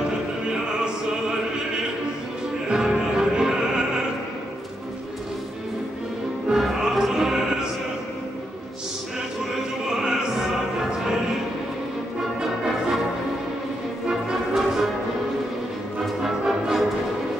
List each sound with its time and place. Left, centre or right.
2.7 s music: centre
6.6 s music: centre
9.8 s music: centre
14.0 s music: centre
16.2 s music: centre